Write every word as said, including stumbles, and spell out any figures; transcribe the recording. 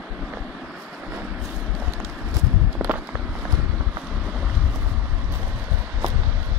(no speech)